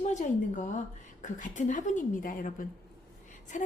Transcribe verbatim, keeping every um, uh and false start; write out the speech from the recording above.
심어져 있는 거 그 같은 화분입니다, 여러분.